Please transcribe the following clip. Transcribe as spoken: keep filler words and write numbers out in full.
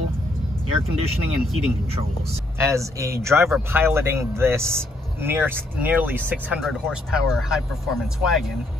Air conditioning and heating controls. As a driver piloting this near, nearly six hundred horsepower high performance wagon,